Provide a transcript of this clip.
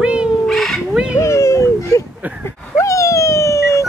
Wee! Wee!